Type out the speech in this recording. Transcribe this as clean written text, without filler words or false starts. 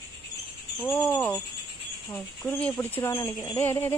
ஓ, குருவியை பிடிச்சிருவான்னு நினைக்கிறேன். அடே அடே அடே.